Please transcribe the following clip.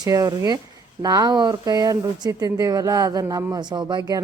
ಅವ್ರಿಗೆ. ನಾವು ಅವ್ರ ಕೈಯನ್ನು ರುಚಿ ತಿಂದೀವಲ್ಲ, ಅದು ನಮ್ಮ ಸೌಭಾಗ್ಯ.